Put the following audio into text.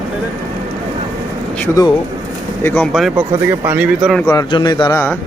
শুধু এই কোম্পানির পক্ষ থেকে পানি বিতরণ করার জন্যই তারা।